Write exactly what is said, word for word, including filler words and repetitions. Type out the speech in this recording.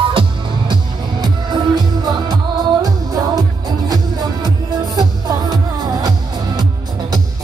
When you are all alone and you don't feel so fine.